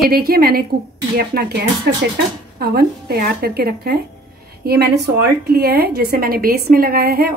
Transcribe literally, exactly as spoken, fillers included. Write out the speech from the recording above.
ये देखिए मैंने कुक ये अपना गैस का सेटअप अवन तैयार करके रखा है। ये मैंने सॉल्ट लिया है जिसे मैंने बेस में लगाया है।